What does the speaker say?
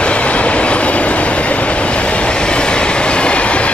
(no speech)